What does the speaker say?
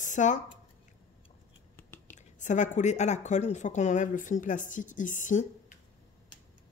Ça va coller à la colle une fois qu'on enlève le film plastique ici.